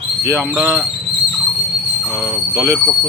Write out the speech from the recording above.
যে আমরা দলের পক্ষ।